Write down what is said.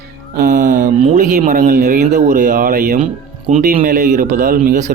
மூலிகை மரங்கள் நிறைந்த ஒரு ஆலயம். குன்றின் மேலே இருப்பதால் மிக.